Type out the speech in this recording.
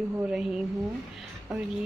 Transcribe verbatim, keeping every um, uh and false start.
हो रही हूँ और ये।